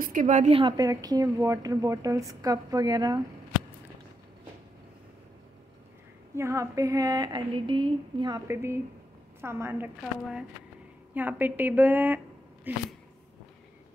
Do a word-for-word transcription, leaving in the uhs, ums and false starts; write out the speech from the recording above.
उसके बाद यहाँ पे रखी है water bottles, cup वगैरह। यहाँ पे है L E D, यहाँ पे भी सामान रखा हुआ है। यहाँ पे टेबल है।